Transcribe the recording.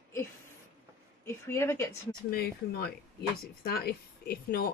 If we ever get to move, we might use it for that. If not,